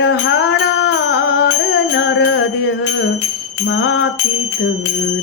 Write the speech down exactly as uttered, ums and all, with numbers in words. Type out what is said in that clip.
राहणार नरदेह मातीत.